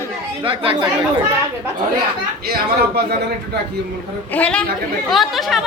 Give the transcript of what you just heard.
যাক যাক যাক যাক। আরে, এ আমার আব্বা জানেন, একটু ডাকি, মন খারাপ। হেলা ও তো সবাই।